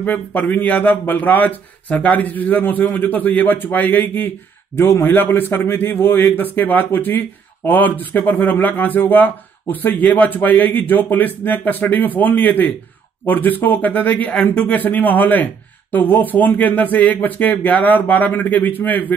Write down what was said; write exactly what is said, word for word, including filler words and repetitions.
पे प्रवीण यादव, बलराज, सरकारी मौके पर मौजूद था। तो ये बात छुपाई गई कि जो महिला पुलिसकर्मी थी वो एक दस के बाद पहुंची और जिसके ऊपर फिर हमला कहां से होगा। उससे ये बात छुपाई गई कि जो पुलिस ने कस्टडी में फोन लिए थे और जिसको वो कहते थे कि एम टू के सिनेमा हॉल है, तो वो फोन के अंदर से एक बज के ग्यारह और बारह मिनट के बीच में।